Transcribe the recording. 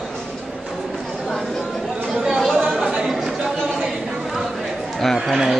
ภายใน